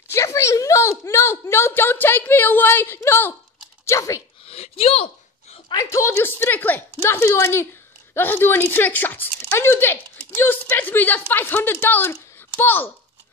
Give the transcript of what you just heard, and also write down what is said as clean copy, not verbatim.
Jeffy, no, no, no, don't take me away. No, Jeffy, I told you strictly not to do any trick shots, and you did. You spent me that $500 ball.